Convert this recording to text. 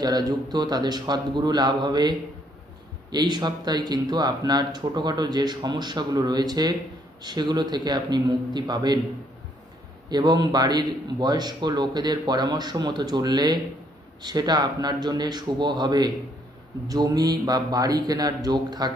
যারা যুক্ত তাদের সদ্গুরু লাভ হবে। এই সপ্তাহে কিন্তু আপনার ছোটোখাটো যে সমস্যাগুলো রয়েছে সেগুলো থেকে আপনি মুক্তি পাবেন এবং বাড়ির বয়স্ক লোকেদের পরামর্শ মতো চললে সেটা আপনার জন্যে শুভ হবে। জমি বা বাড়ি কেনার যোগ।